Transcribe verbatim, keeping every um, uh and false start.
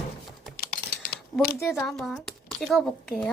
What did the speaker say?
몰드도 한번 찍어볼게요.